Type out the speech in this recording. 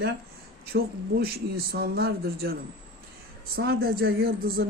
Çok boş insanlardır canım. Sadece yıldızın.